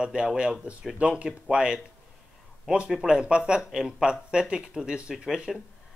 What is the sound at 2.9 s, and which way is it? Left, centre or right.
Speech, centre.